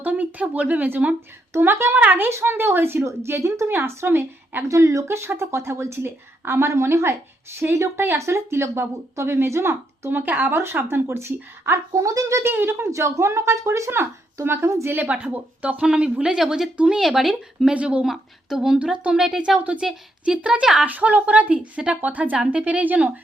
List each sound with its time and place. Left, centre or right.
0.0 s speech: right
4.7 s a woman's voice: right
11.9 s a woman's voice: right
15.1 s speech: centre